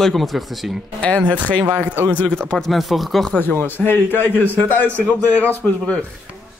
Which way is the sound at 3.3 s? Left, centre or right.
Left.